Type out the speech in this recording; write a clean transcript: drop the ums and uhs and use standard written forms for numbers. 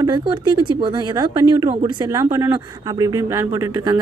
பண்ணுறதுக்கு ஒரு தீக்குச்சி போதும், ஏதாவது பண்ணி விட்ருவோம், குடிசெல்லாம் பண்ணணும் அப்படி இப்படின்னு பிளான் போட்டுட்டு இருக்காங்க.